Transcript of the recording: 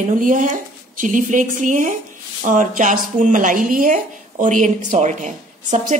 लिया है, chilli flakes लिए हैं और 4 स्पून मलाई ली है और ये सॉल्ट है। सबसे